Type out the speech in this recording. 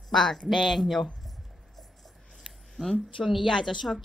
ปากแดงอยู่ ช่วงนี้ยายจะชอบ